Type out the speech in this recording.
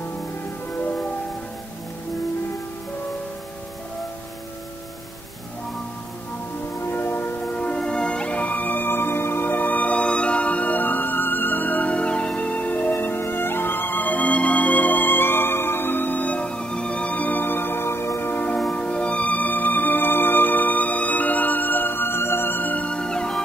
(no speech)